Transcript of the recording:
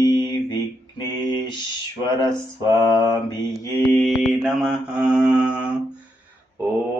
విఘ్నేశ్వర స్వామియే నమః.